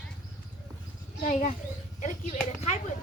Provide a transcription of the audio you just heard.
জায়গা। এটা কি, এটা খাইবো?